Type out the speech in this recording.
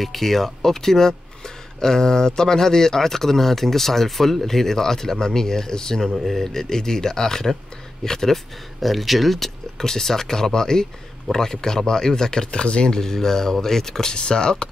كيا اوبتيما. طبعا هذه أعتقد انها تنقصها عن ال full، اللي هي الاضاءات الامامية، الزينون، LED إلى اخره يختلف. الجلد، كرسي السائق كهربائي والراكب كهربائي، وذاكرة تخزين لوضعيه كرسي السائق.